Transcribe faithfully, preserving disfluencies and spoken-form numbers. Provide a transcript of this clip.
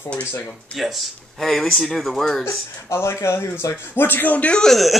Before you sing them. Yes. Hey, at least you knew the words. I like how he was like, "What you gonna do with it?"